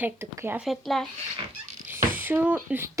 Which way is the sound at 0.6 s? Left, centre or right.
Centre.